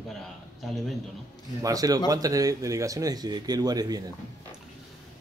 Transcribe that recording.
Para tal evento, ¿no? Marcelo, ¿cuántas delegaciones y de qué lugares vienen?